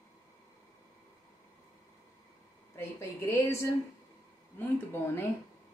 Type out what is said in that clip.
Para ir para a igreja, muito bom, né?